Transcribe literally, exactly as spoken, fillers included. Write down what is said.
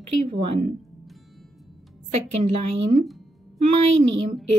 Everyone. Second line, my name is.